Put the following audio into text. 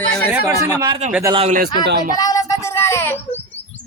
పెద్ద లాగులు వేసుకుంటాం అమ్మా. పెద్ద లాగులు వేసుకొని తిరగాలి.